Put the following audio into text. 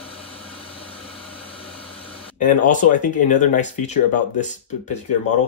And also, I think another nice feature about this particular model